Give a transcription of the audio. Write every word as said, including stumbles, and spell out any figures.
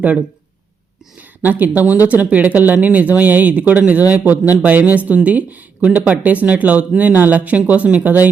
ఉంటాడు. నాకు ఇంతకుముందు వచ్చిన పీడకలన్నీ నిజమయ్యాయి, ఇది కూడా నిజమైపోతుందని భయమేస్తుంది, గుండె పట్టేసినట్లు అవుతుంది. నా లక్ష్యం కోసమే కదా.